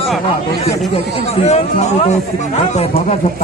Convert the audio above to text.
ว่าโดนเบียดนิดเดียวก็ตีอีกครั้งโดยเบอร์ 10 เบอร์ 8 ของราช